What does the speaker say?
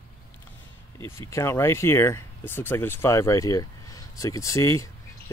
If you count right here, this looks like there's 5 right here. So you can see.